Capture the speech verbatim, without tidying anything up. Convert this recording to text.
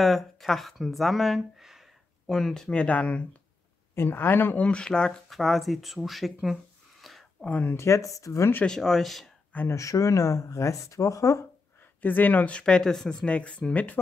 Karten sammeln und mir dann in einem Umschlag quasi zuschicken. Und jetzt wünsche ich euch eine schöne Restwoche. Wir sehen uns spätestens nächsten Mittwoch.